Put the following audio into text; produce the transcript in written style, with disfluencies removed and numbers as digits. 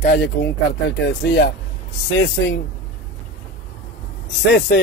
Calle con un cartel que decía: cese.